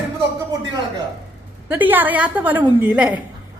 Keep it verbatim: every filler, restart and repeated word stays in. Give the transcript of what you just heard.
ഇതൊക്കെ പൊട്ടി കിടക്കുക. എന്നിട്ട് ഈ അറിയാത്ത പോലെ മുങ്ങിയില്ലേ?